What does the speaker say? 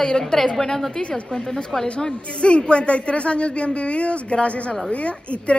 Dieron tres buenas noticias, cuéntenos cuáles son. 53 años bien vividos, gracias a la vida, y tres.